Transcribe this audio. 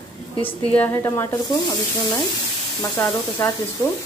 Piece दिया है टमाटर को। अब इसमें मैं मसालों के साथ इसको।